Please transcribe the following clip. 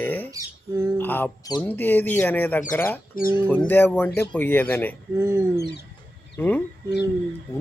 ఆ పొందేది అనే దగ్గర పొందావు అంటే పోయేదనే.